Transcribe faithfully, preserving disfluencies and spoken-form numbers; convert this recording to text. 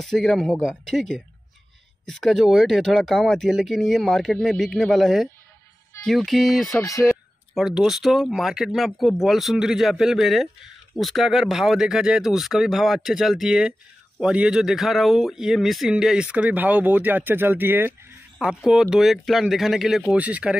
अस्सी ग्राम होगा, ठीक है। इसका जो वेट है थोड़ा कम आती है, लेकिन ये मार्केट में बिकने वाला है क्योंकि सबसे। और दोस्तों मार्केट में आपको बॉल सुंदरी जो एप्पल बेर है उसका अगर भाव देखा जाए तो उसका भी भाव अच्छे चलती है। और ये जो दिखा रहा हूँ ये मिस इंडिया, इसका भी भाव बहुत ही अच्छा चलती है। आपको दो एक प्लांट दिखाने के लिए कोशिश करें।